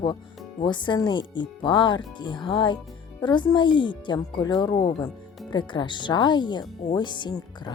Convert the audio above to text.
Восени і парк, і гай розмаїттям кольоровим прикрашає осінь край.